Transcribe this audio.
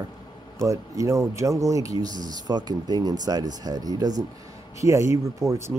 But, you know, Jungle Inc. uses his fucking thing inside his head. He doesn't... Yeah, he reports